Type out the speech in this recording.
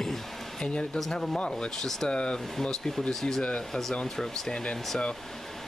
And yet it doesn't have a model. It's just most people just use a Zoanthrope stand-in. So.